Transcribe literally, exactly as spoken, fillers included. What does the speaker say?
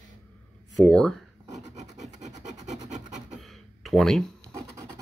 four, twenty,